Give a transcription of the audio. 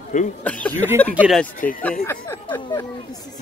Who? You didn't get us tickets.